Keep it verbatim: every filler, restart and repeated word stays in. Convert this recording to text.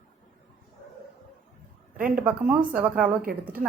ரெண்டு பக்கமும் செவக்கிற அளவுக்கு எடுத்துகிட்டு.